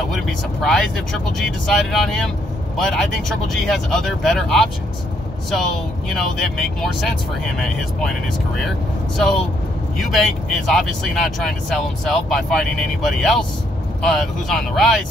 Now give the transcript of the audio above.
I wouldn't be surprised if Triple G decided on him, but I think Triple G has other better options. So, you know, that make more sense for him at his point in his career. So Eubank is obviously not trying to sell himself by fighting anybody else who's on the rise.